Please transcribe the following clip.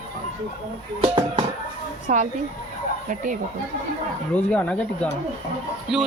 సాల్తీ గట్టి అయిపోతుంది. లూజ్గా అన్నా గట్టిగా?